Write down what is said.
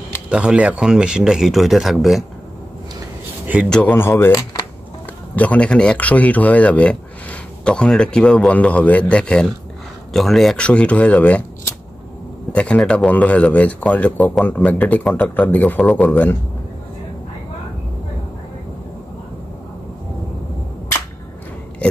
তাহলে এখন মেশিনটা হিট হইতে থাকবে। হিট যখন হবে, যখন এখানে 100 হিট হয়ে যাবে তখন এটা কিভাবে বন্ধ হবে দেখেন। যখন এটা 100 হিট হয়ে যাবে দেখেন এটা বন্ধ হয়ে যাবে। ম্যাগনেটিক কন্ট্রাক্টর দিকে ফলো করবেন।